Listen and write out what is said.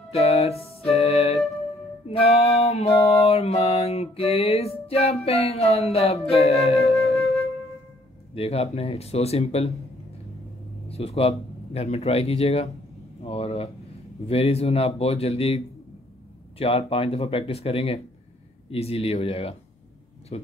Said, no more monkeys jumping on the bed. देखा आपने, it's so simple. सो उसको आप घर में ट्राई कीजिएगा और वेरी सून आप बहुत जल्दी 4-5 दफ़ा प्रैक्टिस करेंगे, इजीली हो जाएगा। सो।